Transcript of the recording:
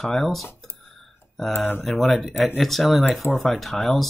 Tiles. And it's only like 4 or 5 tiles.